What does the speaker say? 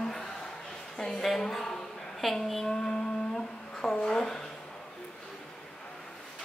And then hanging hole.